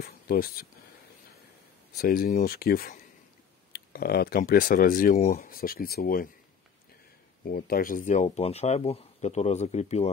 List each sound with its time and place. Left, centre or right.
0.0 s speech: left
2.0 s speech: left
7.4 s speech: left